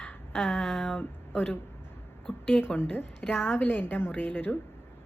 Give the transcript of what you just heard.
ഒരു കുട്ടിയെ കൊണ്ട് രാവിലെ എന്റെ മുറിയിലൊരു